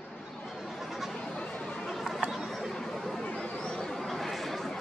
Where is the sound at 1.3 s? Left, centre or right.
Left.